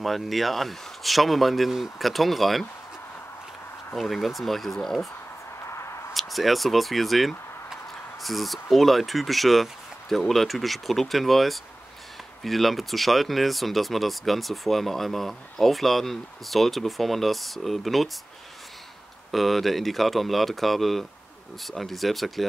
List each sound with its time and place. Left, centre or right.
0.0 s speech: centre
3.9 s speech: centre
5.6 s a sound: left
6.1 s speech: centre
19.3 s speech: centre